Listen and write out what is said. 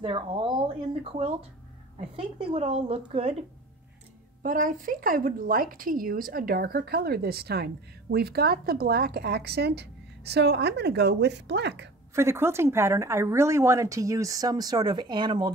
They're all in the quilt. I think they would all look good, but I think I would like to use a darker color this time. We've got the black accent, so I'm going to go with black. For the quilting pattern, I really wanted to use some sort of animal.